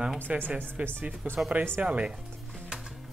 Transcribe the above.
Um CSS específico só para esse alerta.